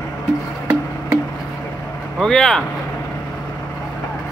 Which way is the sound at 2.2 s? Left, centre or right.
Centre.